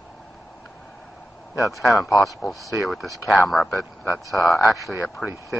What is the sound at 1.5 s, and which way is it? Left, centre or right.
Speech, left.